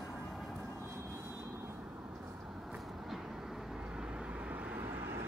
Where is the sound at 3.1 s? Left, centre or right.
Centre.